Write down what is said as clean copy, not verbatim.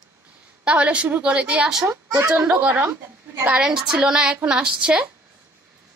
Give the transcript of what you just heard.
তাহলে শুরু করে দিয়ে আসো। প্রচণ্ড গরম, কারেন্ট ছিল না, এখন আসছে।